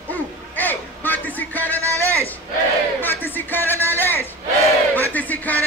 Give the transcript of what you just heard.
Ei, mata esse cara na leste. Mata esse cara na leste. Mata esse cara.